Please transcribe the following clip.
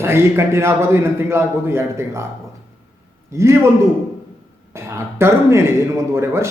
ಈಗ ಕಂಟಿನ್ಯೂ ಆಗ್ಬೋದು, ಇನ್ನೊಂದು ತಿಂಗಳಾಗ್ಬೋದು, 2 ತಿಂಗಳಾಗ್ಬೋದು. ಈ ಒಂದು ಟರ್ಮ್ ಏನಿದೆ, ಇನ್ನು 1.5 ವರ್ಷ.